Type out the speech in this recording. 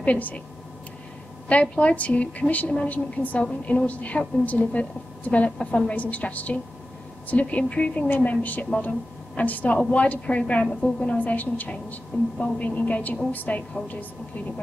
Mobility. They applied to commission a management consultant in order to help them develop a fundraising strategy, to look at improving their membership model, and to start a wider programme of organisational change involving engaging all stakeholders, including